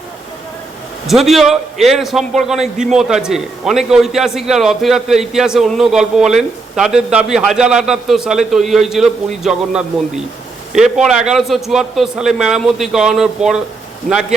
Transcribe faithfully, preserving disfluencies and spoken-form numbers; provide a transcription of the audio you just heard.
যদিও এর সম্পর্কে অনেক দ্বিমত আছে। অনেকে ঐতিহাসিকরা রথযাত্রার ইতিহাসে অন্য গল্প বলেন। তাদের দাবি হাজার আটাত্তর সালে তৈরি হয়েছিল পুরীর জগন্নাথ মন্দির। এরপর এগারোশো চুয়াত্তর সালে মেরামতি করানোর পর নাকি।